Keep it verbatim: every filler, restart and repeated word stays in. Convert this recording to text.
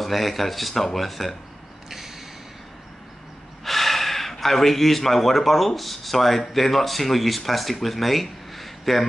On a haircut, it's just not worth it. I reuse my water bottles, so I they're not single-use plastic with me. They're